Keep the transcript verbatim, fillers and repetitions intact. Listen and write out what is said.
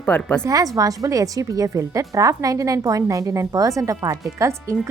Purpose. It has washable H E P A filter, trap ninety-nine point nine nine percent of particles.